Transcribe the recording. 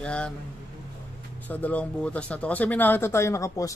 Yan. Sa dalawang butas na to. Kasi may nakita tayo nakapost.